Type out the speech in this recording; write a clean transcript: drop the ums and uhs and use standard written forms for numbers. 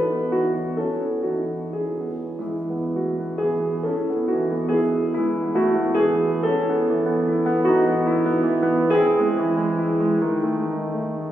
(no speech)